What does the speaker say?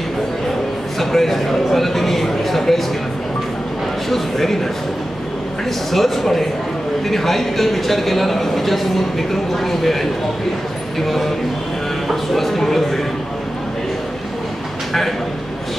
Surprise. मला त्यांनी surprise केलं. She was very natural आणि सहजपणे तिने हाही काही विचार केला ना की तिच्यासमोर विक्रम गोखले उभे आहेत किंवा सुहासिनी मुळे उभे आहेत. अँड.